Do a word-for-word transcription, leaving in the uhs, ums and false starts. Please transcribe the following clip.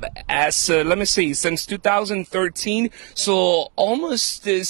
As, uh, let me see, since two thousand thirteen, so almost uh,